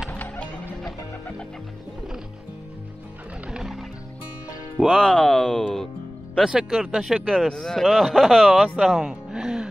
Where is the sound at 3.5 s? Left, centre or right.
Centre.